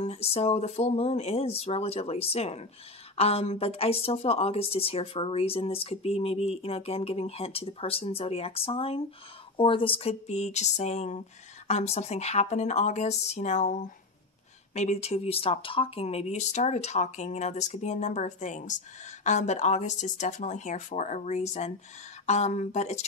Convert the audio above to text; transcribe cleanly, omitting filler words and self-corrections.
So the full moon is relatively soon. But I still feel August is here for a reason. This could be maybe, again, giving hint to the person's zodiac sign, or this could be just saying something happened in August, maybe the two of you stopped talking, maybe you started talking, this could be a number of things. But August is definitely here for a reason. But it's